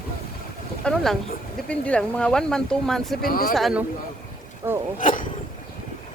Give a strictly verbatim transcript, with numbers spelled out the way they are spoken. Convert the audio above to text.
Ano lang, depende lang. Mga one month, two months, depende sa ano. Ah, ganun lang. Oo.